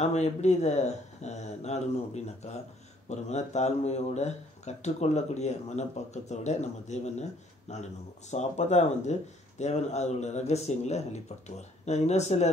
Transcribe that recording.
நாம் எப்படி இதை நாடணும் அப்படின்னாக்கா, ஒரு மனத்தாழ்மையோட கற்றுக்கொள்ளக்கூடிய மனப்பக்கத்தோட நம்ம தேவனை நாடணும். ஸோ அப்போ தான் வந்து தேவன் அதோட ரகசியங்களை வெளிப்படுத்துவார். நான் இன்னும் சில